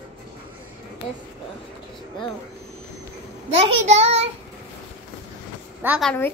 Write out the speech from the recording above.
Let's go. Let's go. There he done. Now I gotta.